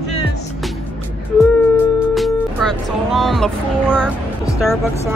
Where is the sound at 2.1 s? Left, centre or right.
Centre.